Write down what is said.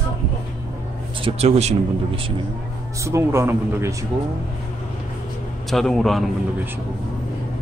직접 적으시는 분도 계시네요. 수동으로 하는 분도 계시고 자동으로 하는 분도 계시고.